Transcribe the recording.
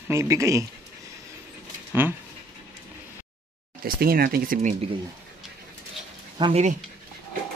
May bigay eh. Hmm? Testingin natin kasi may bigay. Come, baby.